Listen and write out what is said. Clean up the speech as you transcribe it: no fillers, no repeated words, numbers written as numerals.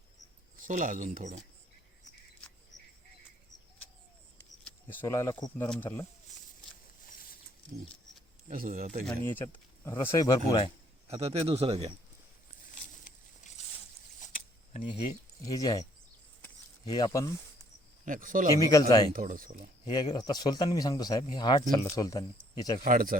सोला अजून थोडं. हे सोलायला खूप नरम चाललं. असं आता घ्या. आणि याच्यात रसही भरपूर आहे. आता ते दुसरं घ्या. आणि हे हे जे आहे हे आपण नाही, सोला केमिकलचं आहे. अजून थोडं सोला. हे आता सोलताना मी सांगतो साहेब, हे हार्ड चाललं सोलताना याच्या. हार्ड.